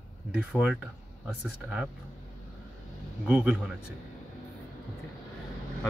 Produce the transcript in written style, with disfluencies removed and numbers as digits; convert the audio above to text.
Default assist app Google होना चाहिए। Okay.